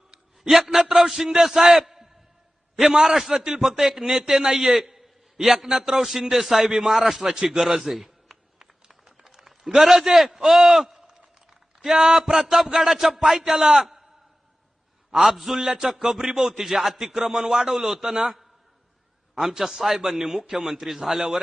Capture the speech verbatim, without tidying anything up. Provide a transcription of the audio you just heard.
एकनाथराव शिंदे साहेब हे महाराष्ट्रातील फक्त एक नेते नाहीये, एकनाथराव शिंदे साहेब ही महाराष्ट्राची गरज आहे, गरज आहे. ओ त्या प्रतापगडाच्या पायथ्याला अफजुल्ल्याच्या कबरीभोवती जे अतिक्रमण वाढवलं होतं ना, आमच्या साहेबांनी मुख्यमंत्री झाल्यावर.